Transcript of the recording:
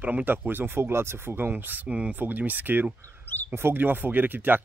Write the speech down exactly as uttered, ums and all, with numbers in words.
Para muita coisa. Um fogo lá do seu fogão, um fogo de um isqueiro, um fogo de uma fogueira que te